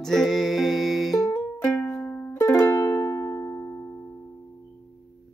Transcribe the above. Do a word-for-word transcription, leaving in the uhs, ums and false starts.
Day.